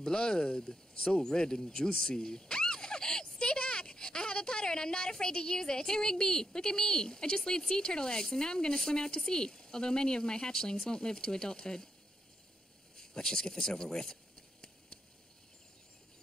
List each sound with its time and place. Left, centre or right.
0.0 s speech: left
12.9 s speech: left